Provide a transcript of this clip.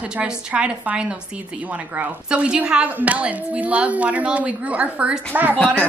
To just try to find those seeds that you want to grow. So we do have melons. We love watermelon. We grew our first watermelon.